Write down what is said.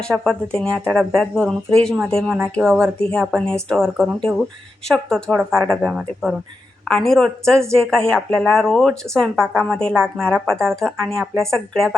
अशा पद्धतीने आता डब्यात भरून फ्रीजमध्ये म्हणा किंवा वरतीही आपण हे स्टोअर करून ठेवू शकतो थोडंफार डब्यामध्ये भरून. आणि रोजचंच जे काही आपल्याला रोज स्वयंपाकामध्ये लागणारा पदार्थ आणि आपल्या सगळ्या.